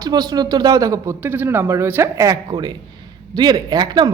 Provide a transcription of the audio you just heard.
প্রশ্নের উত্তর দাও। দেখো প্রত্যেকটির জন্য নাম্বার রয়েছে 1 করে। 2-এর 1 নম্বর।